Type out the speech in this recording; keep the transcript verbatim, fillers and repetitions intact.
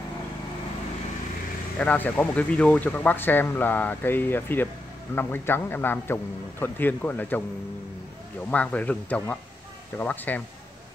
Em Nam sẽ có một cái video cho các bác xem là cây phi điệp năm cánh trắng em Nam trồng thuận thiên, có là trồng kiểu mang về rừng trồng á, cho các bác xem.